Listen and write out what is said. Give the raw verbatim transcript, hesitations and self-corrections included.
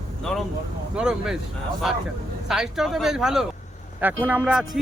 নরম। নরম বেশ। আচ্ছা, সাইজটাও তো বেশ ভালো। এখন আমরা আছি।